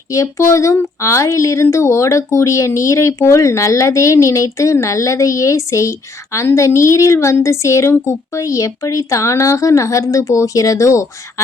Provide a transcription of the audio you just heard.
எப்போதும் ஆறிலிருந்து ஓடக்கூடிய நீரைப் போல் நல்லதே நினைத்து நல்லதையே செய். அந்த நீரில் வந்து சேரும் குப்பை எப்படி தானாக நகர்ந்து போகிறதோ.